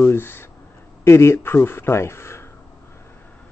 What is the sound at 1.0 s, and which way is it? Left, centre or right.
Speech, left.